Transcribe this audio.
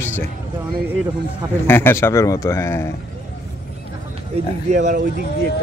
আসছে। এইরকম সাপের মতো। হ্যাঁ। এই দিক দিয়ে আবার ওই দিক দিয়ে।